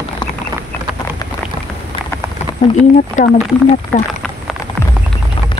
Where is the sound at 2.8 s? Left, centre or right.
Left.